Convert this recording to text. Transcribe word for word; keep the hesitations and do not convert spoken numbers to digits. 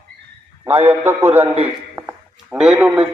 నా యొద్దకు రండి, నేను మీకు.